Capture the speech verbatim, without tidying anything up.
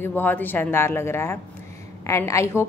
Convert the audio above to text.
बहुत ही शानदार लग रहा है। And I hope.